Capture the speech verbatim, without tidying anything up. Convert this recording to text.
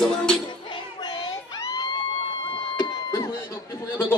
Before you go, before you go.